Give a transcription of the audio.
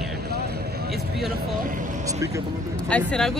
It's beautiful. Speak up a little bit. I said I